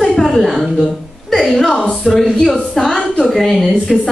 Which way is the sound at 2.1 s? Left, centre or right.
Centre.